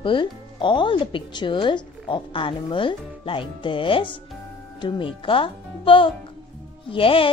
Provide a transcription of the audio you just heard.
All the pictures of animal like this to make a book. Yes.